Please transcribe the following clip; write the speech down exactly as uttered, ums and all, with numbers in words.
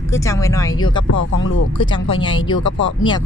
คือจั่งแม่น้อยอยู่กับพ่อของลูก คือจั่งพ่อใหญ่อยู่กับพ่อเมีย